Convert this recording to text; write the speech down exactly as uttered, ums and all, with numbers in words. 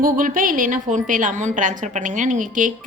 Google Pay இல்லைன்னா ஃபோன்பேயில் amount transfer பண்ணிங்கன்னா நீங்கள் கேட்க.